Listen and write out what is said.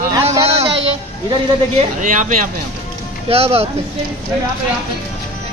इधर इधर देखिए। अरे यहाँ पे यहाँ पे यहाँ पे। क्या बात है। यहाँ पे यहाँ पे।